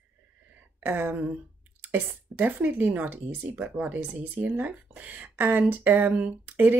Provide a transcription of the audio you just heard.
It's definitely not easy, but what is easy in life? And it